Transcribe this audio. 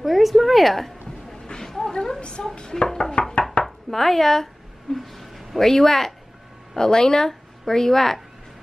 Where's Maya? Oh, her room's so cute. Maya, where you at? Elena, where you at?